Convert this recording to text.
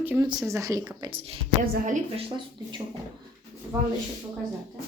Ну, це взагалі капець. Я взагалі прийшла сюди чого? Вам дещо показати.